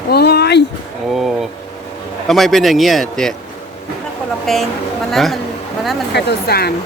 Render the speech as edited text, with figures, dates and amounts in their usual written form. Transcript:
โอ้ย โอ้ทำไมเป็นอย่างเงี้ยเจ๊ ถ้าคนละแปลงวันนั้นมัน ไคโตซาน